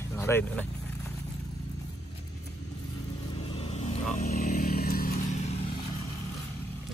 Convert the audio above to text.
Ở đây nữa này. Đó.